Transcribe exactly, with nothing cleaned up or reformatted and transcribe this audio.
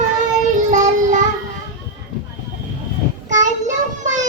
ഇല്ലല്ലാ. കല്ലും.